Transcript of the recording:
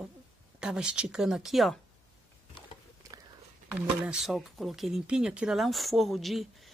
Tava esticando aqui, ó. O meu lençol que eu coloquei limpinho. Aquilo lá é um forro de